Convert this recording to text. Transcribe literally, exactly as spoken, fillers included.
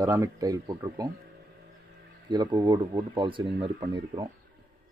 Ceramic tail போட்டிருக்கோம். கீழே பூ போட்டு போட்டு பால் சீலிங் மாதிரி பண்ணியிருக்கிறோம்.